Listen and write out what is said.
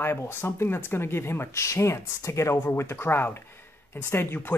Something that's going to give him a chance to get over with the crowd. Instead, you put